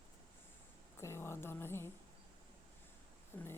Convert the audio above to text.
કંઈ વાંધો નહીં. અને.